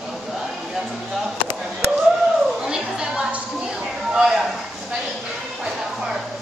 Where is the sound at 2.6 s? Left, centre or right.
Centre.